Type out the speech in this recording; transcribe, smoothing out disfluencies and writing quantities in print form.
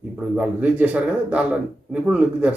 ఇప్పుడు వాళ్ళు రిలీజ్ చేశారు కదా, దానిలో నిపుణులు.